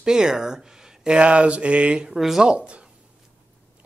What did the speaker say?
Despair as a result.